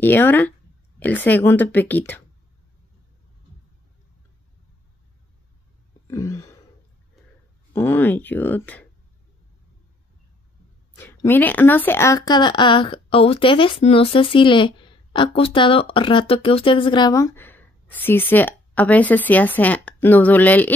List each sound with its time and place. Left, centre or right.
0.0 s speech: centre
6.0 s a sound: centre
7.7 s speech: centre
11.0 s speech: centre